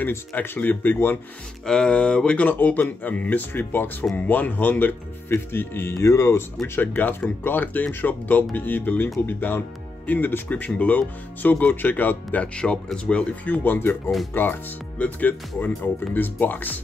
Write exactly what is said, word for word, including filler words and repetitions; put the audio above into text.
And it's actually a big one. Uh, we're gonna open a mystery box from one hundred fifty euros, which I got from card game shop dot B E. The link will be down in the description below, so go check out that shop as well if you want your own cards. Let's get and open this box.